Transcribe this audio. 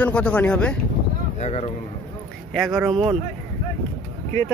কতখানি হবে? 11 মণ। 11 মণ। ক্রেতা।